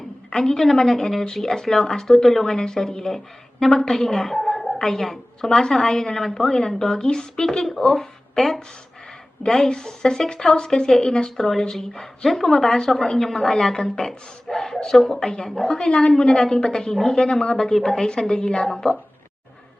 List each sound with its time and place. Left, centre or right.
0.3 s a woman's voice: centre
2.5 s a woman's voice: centre
4.4 s a sound: centre
4.9 s a woman's voice: centre
9.4 s a woman's voice: centre
11.3 s a woman's voice: centre
15.2 s a woman's voice: centre